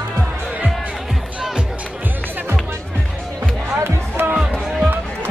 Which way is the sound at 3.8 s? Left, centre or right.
Right.